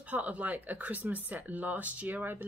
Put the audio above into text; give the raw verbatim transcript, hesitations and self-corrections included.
Part of like a Christmas set last year, I believe.